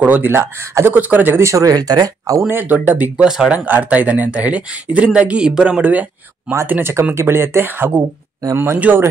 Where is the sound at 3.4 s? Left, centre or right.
Right.